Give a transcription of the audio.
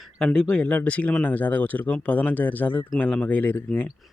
கண்டிப்பாக எல்லா டிஸ்ட்ரிக்ட்லையுமே நாங்கள் ஜாதகம் வச்சுருக்கோம். 15,000 ஜாதகத்துக்கு மேலே நம்ம கையில் இருக்குங்க.